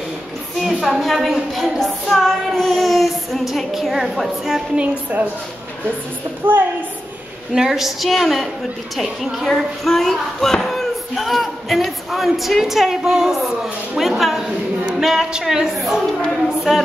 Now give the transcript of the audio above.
See if I'm having appendicitis and take care of what's happening. So this is the place. Nurse Janet would be taking care of my wounds. Oh, and it's on two tables with a mattress set.